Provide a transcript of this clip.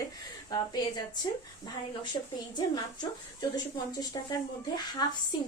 পেয়ে যাচ্ছেন ভারী নকশা পেজে মাত্র 1450 টাকার মধ্যে হাফ।